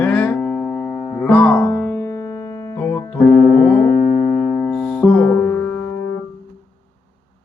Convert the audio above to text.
라, 또 도, 솔.